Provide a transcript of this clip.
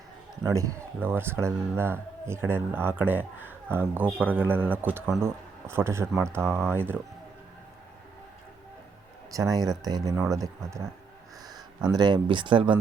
ನೋಡಿ, ಲವರ್ಸ್ಗಳೆಲ್ಲ ಈ ಕಡೆ ಆ ಕಡೆ ಗೋಪುರಗಳೆಲ್ಲ ಕೂತ್ಕೊಂಡು ಫೋಟೋಶೂಟ್ ಮಾಡ್ತಾಯಿದ್ರು. ಚೆನ್ನಾಗಿರುತ್ತೆ ಇಲ್ಲಿ ನೋಡೋದಕ್ಕೆ ಮಾತ್ರ. ಅಂದರೆ ಬಿಸಿಲಲ್ಲಿ ಬಂದು.